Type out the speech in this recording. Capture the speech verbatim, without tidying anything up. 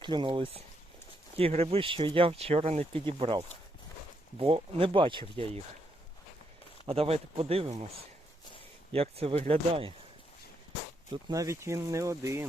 Клюнулись ті гриби, що я вчора не підібрав, бо не бачив я їх. А давайте подивимось, як це виглядає. Тут навіть він не один.